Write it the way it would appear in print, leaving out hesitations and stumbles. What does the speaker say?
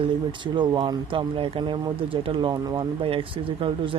Limit ছিল one. তো আমরা এখানের মধ্যে যেটা ln one by x is equal to.